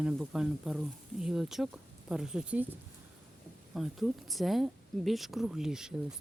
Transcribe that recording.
Буквально пару гілочок, пару суцвіть. А тут це більш кругліший листок.